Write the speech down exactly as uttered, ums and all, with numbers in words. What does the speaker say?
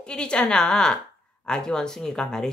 코끼리잖아. 아기 원숭이가 말했.